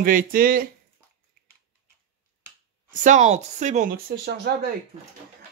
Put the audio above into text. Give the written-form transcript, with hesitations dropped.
Vérité, ça rentre, c'est bon, donc c'est chargeable avec tout.